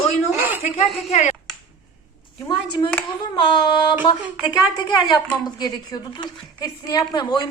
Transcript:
Oyun olur mu? Teker teker yap. Cuma'cığım öyle olur mu? Ama teker teker yapmamız gerekiyordu. Dur, hepsini yapmayalım. Oyun.